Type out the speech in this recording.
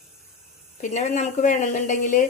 പിന്നെ നമുക്ക് വേണമെന്നുണ്ടെങ്കിൽ